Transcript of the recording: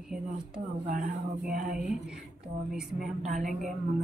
देखिए दोस्तों, अब गाढ़ा हो गया है ये। तो अब इसमें हम डालेंगे।